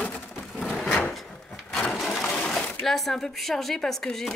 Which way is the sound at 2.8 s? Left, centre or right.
Centre.